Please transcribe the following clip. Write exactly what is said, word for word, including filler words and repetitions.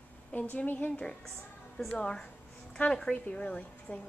And Jimi Hendrix. Bizarre. Kind of creepy, really, if you think.